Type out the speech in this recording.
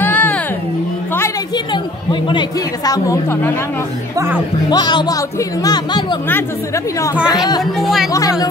อ ขอให้ได้ที่หนึ่ง โอ้ย บ่ได้ที่ก็ซ่างหัวมันถอนแล้วนะเนาะ บ่เอา บ่เอา บ่เอาที่หนึ่ง มาร่วมงานซื่อๆ นะพี่น้อง ขอให้ม่วนๆ ขอให้